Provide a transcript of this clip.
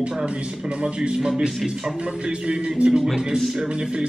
Primary, sipping on my juice, my biscuits. I'm from a place where you move to the witness. Stare in your face.